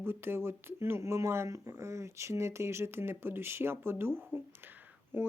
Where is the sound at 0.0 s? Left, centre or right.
Right.